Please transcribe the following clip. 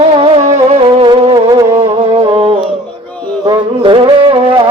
বন্ধু।